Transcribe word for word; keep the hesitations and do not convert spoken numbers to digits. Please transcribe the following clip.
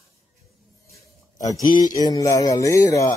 Aquí en la galera.